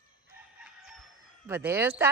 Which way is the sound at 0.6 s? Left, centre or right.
Centre.